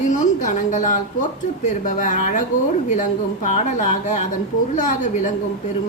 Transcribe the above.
11 கணங்களால் போற்றப் பெறுபவர். அழகோடு விளங்கும் பாடலாக அதன் பொருளாக விளங்கும்.